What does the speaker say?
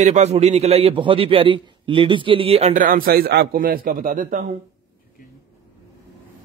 मेरे पास हुडी निकला ये बहुत ही प्यारी लेडीज के लिए, under arm size आपको मैं इसका बता देता हूँ।